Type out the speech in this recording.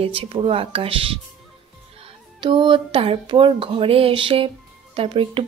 পুরো আকাশ। তো তারপর ঘরে এসে তারপর একটু।